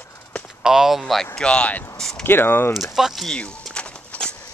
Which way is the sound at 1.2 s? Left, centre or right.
Centre.